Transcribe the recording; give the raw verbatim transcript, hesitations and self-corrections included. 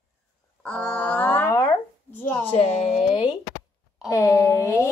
R J A.